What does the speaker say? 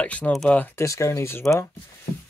Selection of disc onlys as well.